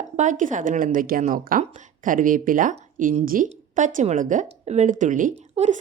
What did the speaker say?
ബാക്കി സാധനങ്ങൾ എന്തൊക്കെയാണെന്ന് നോക്കാം. കറിവേപ്പില, ഇഞ്ചി, പച്ചമുളക്, വെളുത്തുള്ളി, ഒരു